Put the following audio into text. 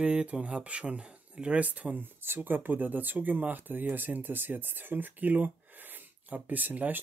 Und habe schon den Rest von Zuckerpuder dazu gemacht. Hier sind es jetzt 5 Kilo. Habe ein bisschen leicht.